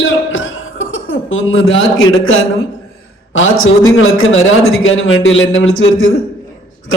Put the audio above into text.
ഒന്ന് ഇതാക്കി എടുക്കാനും ആ ചോദ്യങ്ങളൊക്കെ വരാതിരിക്കാനും വേണ്ടിയല്ലേ എന്നെ വിളിച്ചു വരുത്തിയത്?